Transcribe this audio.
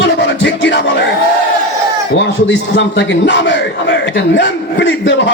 বলেন ঠিক কিনা বলেন? ওরা শুধু ইসলামটাকে নামে একটা নেম প্লেট ব্যবহার।